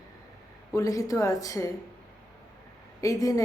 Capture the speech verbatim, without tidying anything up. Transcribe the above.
উল্লেখিত আছে, এই দিনে।